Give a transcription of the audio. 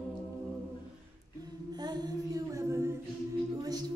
Have you ever wished?